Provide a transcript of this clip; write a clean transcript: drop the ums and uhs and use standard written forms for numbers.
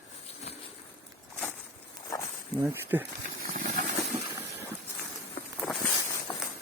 Бачите?